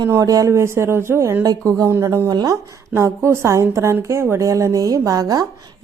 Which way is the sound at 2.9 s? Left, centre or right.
Right.